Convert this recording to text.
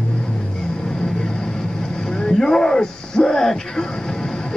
You're sick!